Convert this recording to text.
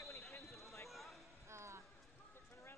When he pins him, I'm like, turn around.